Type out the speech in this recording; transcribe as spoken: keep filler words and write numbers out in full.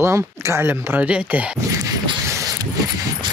Galim pradėti.